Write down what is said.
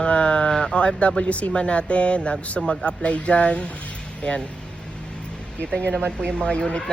Mga OFW seaman natin na gusto mag-apply dyan. Ayan. Kita nyo naman po yung mga unit.